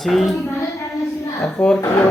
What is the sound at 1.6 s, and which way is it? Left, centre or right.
Speech, left.